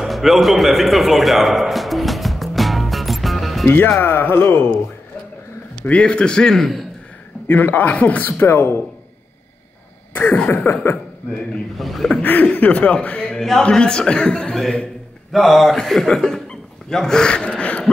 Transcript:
Welkom bij Victor Vlogdown. Ja, hallo. Wie heeft er zin in een avondspel? Nee, niemand. Jawel. Nee. Ik heb iets. Nee. Dag. Jammer.